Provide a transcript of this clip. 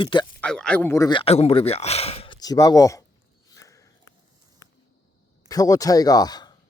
밑에 아이고 아이고 무릎이, 아이고 무릎이야. 집하고 표고 차이가.